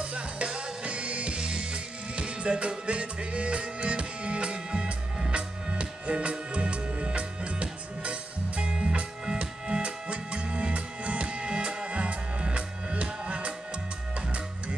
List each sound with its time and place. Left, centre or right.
0.0 s music: right